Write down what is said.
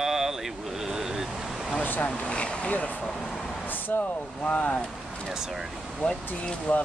Hollywood. How much time do we have? Beautiful. So, Ron. Yes, Artie. What do you love?